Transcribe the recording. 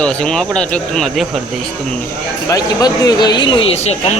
છે. હું આપણા ટ્રેક્ટરમાં દેખાડી દઈશ તમને. બાકી બધું એનું એ છે.